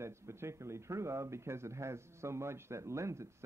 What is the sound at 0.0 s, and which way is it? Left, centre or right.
Speech, right.